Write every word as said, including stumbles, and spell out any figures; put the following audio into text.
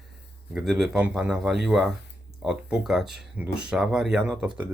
Gdyby pompa nawaliła, odpukać, dłuższa awaria, no to wtedy.